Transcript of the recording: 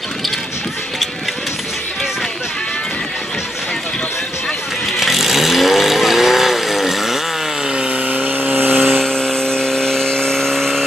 (no speech)